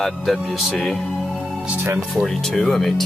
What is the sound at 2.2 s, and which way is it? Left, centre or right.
Speech, centre.